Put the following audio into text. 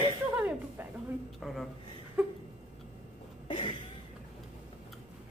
You still have your book bag on. Oh no.